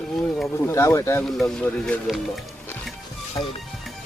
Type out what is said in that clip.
ফুটা ওইটা এগুলো লরিজের জন্য।